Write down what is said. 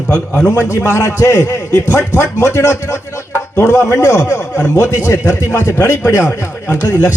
હનુમાનજી મહારાજ છે એ ફટફટ મોતીડા તોડવા માંડ્યો અને મોતી છે ધરતી માથે ઢળી પડ્યા. અને તેથી.